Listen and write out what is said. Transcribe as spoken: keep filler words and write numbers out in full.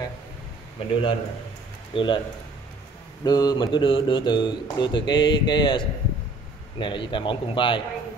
Mình đưa lên, đưa lên, đưa mình cứ đưa đưa từ đưa từ cái cái này là gì ta, mỏm cùng vai.